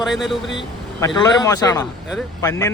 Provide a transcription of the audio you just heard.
പറയുന്നതിലുപരി മറ്റുള്ളവർ മോശമാണോ? അതായത് പന്ന്യൻ.